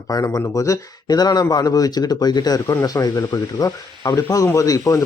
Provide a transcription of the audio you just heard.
பயணம் பண்ணும்போது இதெல்லாம் நம்ம அனுபவிச்சுக்கிட்டு போய்கிட்டே இருக்கோம். நேஷனல் ஹைவேல போய்கிட்டு இருக்கோம். அப்படி போகும்போது இப்போ வந்து.